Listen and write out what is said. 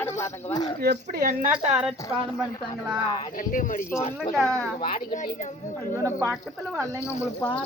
எப்படி என்னாட்ட அரைச்சு பாதம் பண்ணிட்டாங்களா சொல்லுங்க. ஐயோ, நான் பக்கத்துல வரலைங்க உங்களுக்கு.